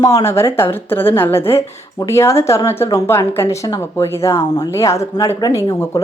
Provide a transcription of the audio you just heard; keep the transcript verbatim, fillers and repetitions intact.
வரை தவிர்த்துறது நல்லது. முடியாத தருணத்தில் ரொம்ப அன்கண்டிஷன் நம்ம போய் தான் ஆகணும் இல்லையா? அதுக்கு முன்னாடி கூட நீங்கள் உங்கள் குல.